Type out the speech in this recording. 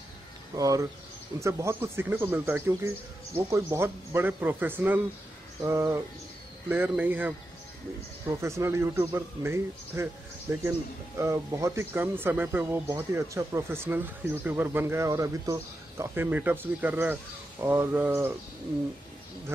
और उनसे बहुत कुछ सीखने को मिलता है, क्योंकि वो कोई बहुत बड़े प्रोफेशनल प्लेयर नहीं है, प्रोफेशनल यूट्यूबर नहीं थे, लेकिन बहुत ही कम समय पे वो बहुत ही अच्छा प्रोफेशनल यूट्यूबर बन गया और अभी तो काफ़ी मीटअप्स भी कर रहा है। और।